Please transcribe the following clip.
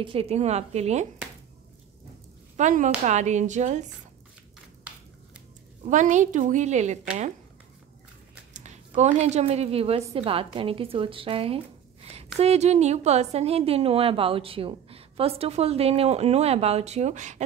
देख लेती हूँ आपके लिए। One more card angels, one नहीं टू ही ले लेते हैं। कौन है जो मेरे व्यूवर्स से बात करने की सोच रहा है? सो ये जो न्यू पर्सन है, they know about you. First of all they know about you.